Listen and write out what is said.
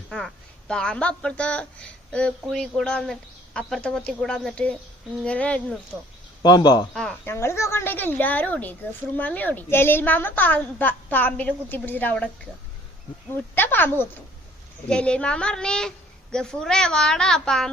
ആ പാമ്പ് അപ്പുറത്തെ കുഴി കൂടെ വന്നിട്ട് അപ്പുറത്തെ പൊത്തി കൂടെ വന്നിട്ട് ഇങ്ങനെ നിർത്തും. പാമ്പാ? ആ, ഞങ്ങള് കണ്ടേക്ക് എല്ലാരും ഓടി. ഗഫൂർ മാമി ഓടി. ജലീൽ മാമ പാമ്പിനെ കുത്തി പിടിച്ചിട്ട് അവിടെ നിൽക്കുക. വിട്ട പാമ്പ് കൊത്തു. ജലീൽ മാമ പറഞ്ഞേ, ഗഫൂറേ വാടാ, പാമ്പ്.